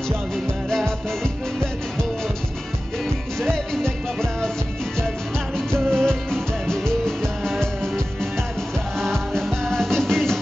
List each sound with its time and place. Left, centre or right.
0.7 s music: centre
3.3 s music: centre
5.9 s music: centre